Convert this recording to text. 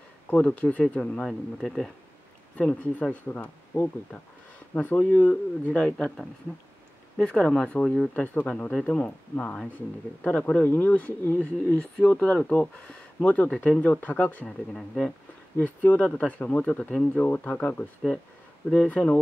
高度急成長の前に向けて背の小さい人が多くいた、そういう時代だったんですね。ですからそういった人が乗れても安心できる。ただこれを輸出用となると、もうちょっと天井を高くしないといけないので、輸出用だと確かもうちょっと天井を高くして、で、背の